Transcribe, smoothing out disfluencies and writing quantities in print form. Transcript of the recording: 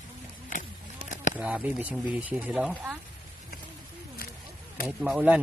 Grabe, bising-busy sila oh. Kahit maulan.